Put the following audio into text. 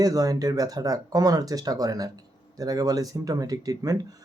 জয়েন্টের ব্যথাটা কমানোর চেষ্টা করেন আর কি, যেটাকে বলে সিমটোমেটিক ট্রিটমেন্ট।